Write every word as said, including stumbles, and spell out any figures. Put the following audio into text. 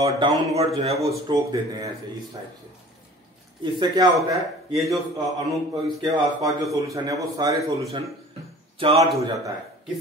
Downward जो है वो स्ट्रोक देते हैं ऐसे इस टाइप से। इससे क्या होता है, ये जो अणु इसके आसपास जो सॉल्यूशन है वो सारे सॉल्यूशन चार्ज हो जाता है। किस